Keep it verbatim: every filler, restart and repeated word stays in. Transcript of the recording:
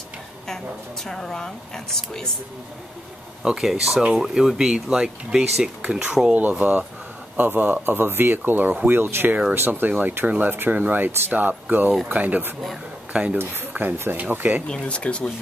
And turn around and squeeze. Okay, so it would be like basic control of a of a of a vehicle or a wheelchair or something like turn left, turn right, stop, go, kind of kind of kind of thing. Okay. In this case, we.